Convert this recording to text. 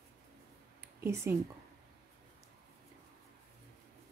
y 5.